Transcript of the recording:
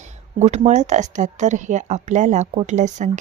घुटमळत असतात, तर हे आपल्याला कुठल्या संकेत.